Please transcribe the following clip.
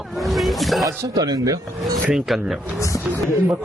아직 시작도 안 했는데요? 그니깐요.